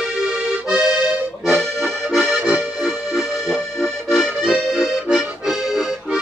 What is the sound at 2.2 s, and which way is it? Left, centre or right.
Music, centre.